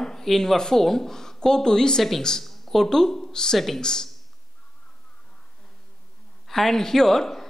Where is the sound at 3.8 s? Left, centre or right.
Left.